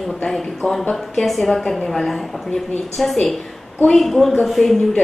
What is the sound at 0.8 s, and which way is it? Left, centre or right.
A woman's voice, centre.